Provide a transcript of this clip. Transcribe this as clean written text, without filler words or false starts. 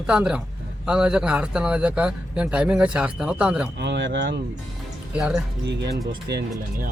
ಅಂತ ಅಂದ್ರೆ ಅವ. ಅಂದ್ರಜಕ್ಕ ನಾ ಹಾರಿಸ್ತಾನ ಅಂದ್ರಜಕ್ಕ ಏನು ಟೈಮಿಂಗ್ ಹಚ್ಚಿ ಹಾರಿಸ್ತಾನ ಅಂತ ಅಂದ್ರೆ ಅವ. ಅವ ಯಾರ? ಯಾರ್ರಿ? ಈಗೇನು ದೋಸ್ತಿ ಅಂದಿಲ್ಲ ನೀ.